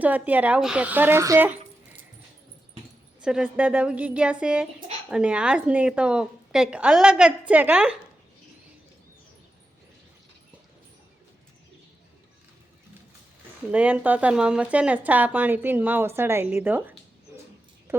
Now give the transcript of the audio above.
જો અત્યારે આવું કંઈક કરે છે. સુરેશ દાદા ઉગી ગયા છે અને આજની તો કંઈક અલગ જ છે કા. નયન તો અત્યારમાં છે ને ચા પાણી પીને માવો સડાઈ લીધો.